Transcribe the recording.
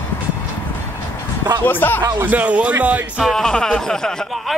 What's that? That was No one likes it.